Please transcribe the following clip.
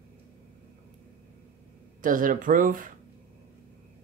Does it approve?